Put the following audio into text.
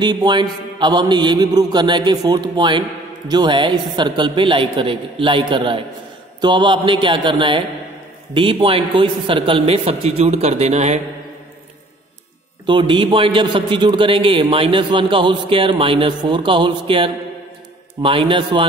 Three points. अब हमने ये भी प्रूव करना है कि फोर्थ पॉइंट जो है इस सर्कल पे लाई कर रहा है। तो अब आपने क्या करना है, डी पॉइंट को इस सर्कल में सब्स्टिट्यूट कर देना है। तो डी पॉइंट जब सब्स्टिट्यूट करेंगे -1 का whole square -4 का whole square -1।